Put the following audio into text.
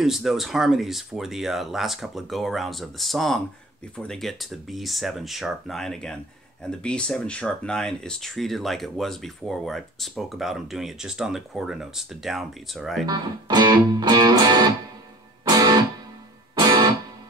Those harmonies for the last couple of go-arounds of the song before they get to the B7 sharp 9 again. And the B7 sharp 9 is treated like it was before, where I spoke about them doing it just on the quarter notes, the downbeats, all right?